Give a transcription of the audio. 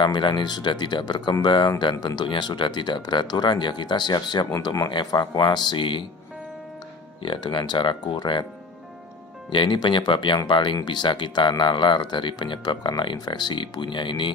Kehamilan ini sudah tidak berkembang dan bentuknya sudah tidak beraturan, ya kita siap-siap untuk mengevakuasi ya dengan cara kuret. Ya, ini penyebab yang paling bisa kita nalar dari penyebab karena infeksi ibunya ini.